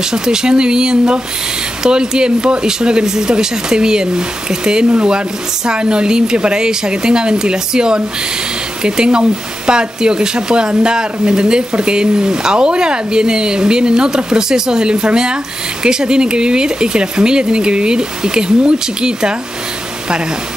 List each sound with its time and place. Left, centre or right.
0.0 s speech: centre